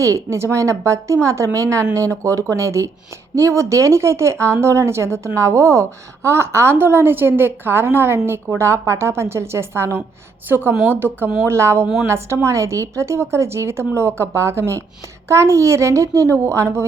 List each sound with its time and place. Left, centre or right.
0.0 s a woman's voice: right